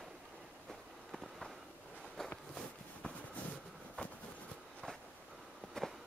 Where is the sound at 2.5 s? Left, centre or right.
Centre.